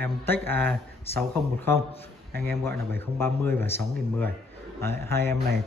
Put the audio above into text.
Em Tech A6010, anh em gọi là 7030 và 6010. Đấy, hai em này.